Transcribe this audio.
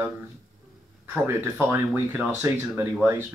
Probably a defining week in our season in many ways.